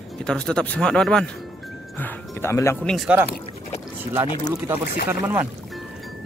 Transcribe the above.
Kita harus tetap semangat teman-teman. Kita ambil yang kuning sekarang. Silani dulu kita bersihkan teman-teman.